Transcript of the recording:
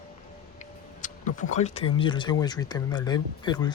높은 퀄리티의 음질을 제공해주기 때문에 레벨.